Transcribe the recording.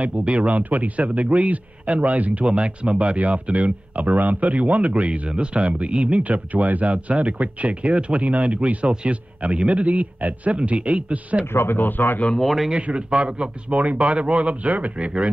Will be around 27 degrees and rising to a maximum by the afternoon of around 31 degrees. And this time of the evening, temperature-wise outside, a quick check here, 29 degrees Celsius and the humidity at 78%. Tropical cyclone warning issued at 5 o'clock this morning by the Royal Observatory. If you're in